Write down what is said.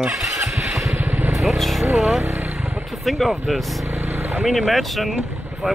Not sure what to think of this. I mean, imagine if I